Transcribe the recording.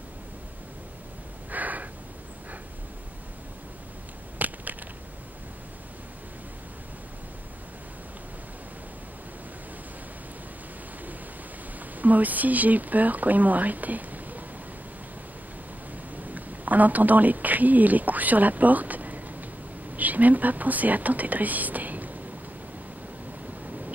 Moi aussi, j'ai eu peur quand ils m'ont arrêtée. En entendant les cris et les coups sur la porte, j'ai même pas pensé à tenter de résister.